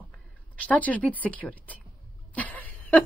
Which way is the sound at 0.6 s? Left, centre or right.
Left.